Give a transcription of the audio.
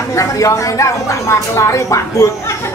Ngerti yang ini aku tak makelari Pak Bud.